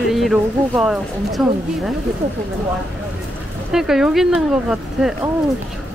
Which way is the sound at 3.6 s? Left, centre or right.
Centre.